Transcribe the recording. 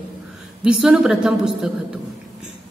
વિશ્વનું પ્રથમ પુસ્તક હતું.